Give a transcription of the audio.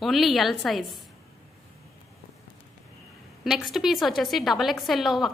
Only L size. Next piece వచ్చేసి XXLలో.